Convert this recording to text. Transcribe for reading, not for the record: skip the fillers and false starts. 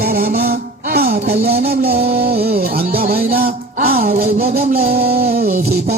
రామ ఆ కళ్యాణంలో అందమైన ఆ వైభోగంలో సీత.